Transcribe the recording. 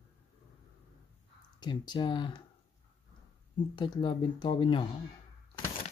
Kiểm tra nút tách loa bên to bên nhỏ.